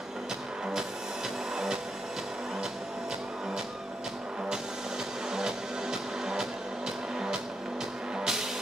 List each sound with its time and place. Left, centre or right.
5.3 s music: centre
8.2 s music: centre